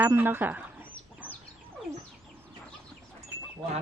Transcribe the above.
ำเนาะค่ะ